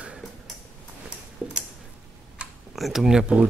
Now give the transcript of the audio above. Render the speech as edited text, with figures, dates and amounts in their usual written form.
Это у меня получилось.